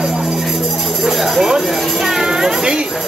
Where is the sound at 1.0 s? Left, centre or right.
Centre; by 2.8 s right.